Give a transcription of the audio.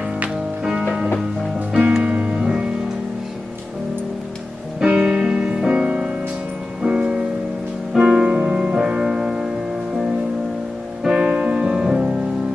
(no speech)